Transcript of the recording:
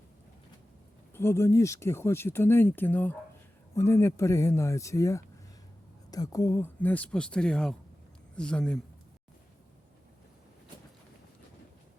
Плодоніжки хоч і тоненькі, але вони не перегинаються. Я такого не спостерігав за ним.